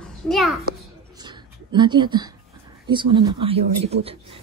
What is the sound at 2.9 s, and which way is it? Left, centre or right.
Speech, centre.